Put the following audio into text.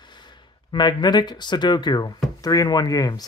Magnetic Sudoku, 3-in-1 games.